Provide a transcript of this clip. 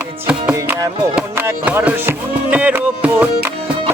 এমন ঘর শূন্যের ওপর।